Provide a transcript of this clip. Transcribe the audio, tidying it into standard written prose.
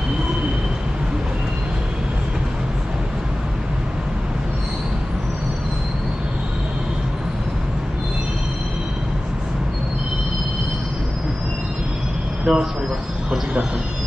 ドア閉まります。ご注意ください。